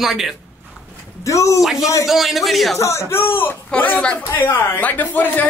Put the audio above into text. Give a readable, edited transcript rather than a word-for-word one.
Like this. Dude, like he was doing in the video. Dude, hey, all right. Like the footage of